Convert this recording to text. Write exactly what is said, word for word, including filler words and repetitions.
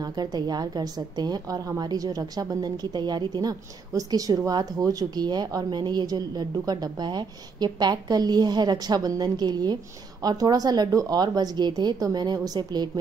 बनाकर तैयार कर सकते हैं। और हमारी जो रक्षाबंधन की तैयारी थी ना, उसकी शुरुआत हो चुकी है। और मैंने ये जो लड्डू का डब्बा है ये पैक कर लिया है रक्षाबंधन के लिए। और थोड़ा सा लड्डू और बच गए थे तो मैंने उसे प्लेट में।